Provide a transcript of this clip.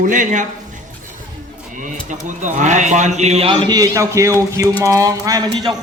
เล่นครับ นี่เจ้าคุณส่งให้ บอลตีย้อนมาที่เจ้าคิวคิวมองให้มาที่เจ้า